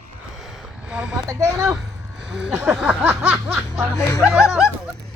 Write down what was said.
Parang patagay, ano? Parang highway, ano?